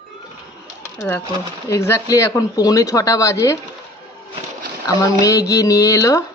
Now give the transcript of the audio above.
দেখো এক্স্যাক্টলি এখন 5:45 বাজে, আমার মেয়ে গিয়ে নিয়ে এলো।